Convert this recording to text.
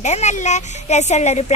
നല്ല രസമുള്ളൊരു.